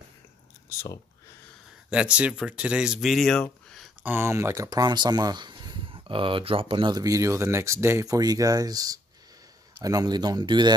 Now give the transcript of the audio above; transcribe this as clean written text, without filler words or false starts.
So that's it for today's video. Like I promised, I'm gonna drop another video the next day for you guys. I normally don't do that.